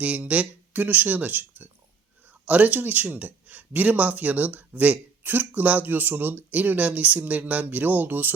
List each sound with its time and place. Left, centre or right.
0.0 s speech: right